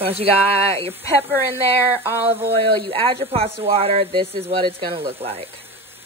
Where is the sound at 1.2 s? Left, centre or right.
Centre.